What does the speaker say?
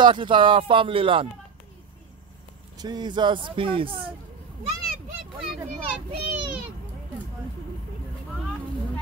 Chocolate or our family land. Jesus peace. Let me pick one, please.